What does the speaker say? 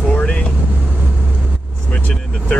40, switch it into third.